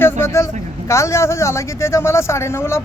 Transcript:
बद्दल काल असं झालं की त्याच्या मला 9:30ला.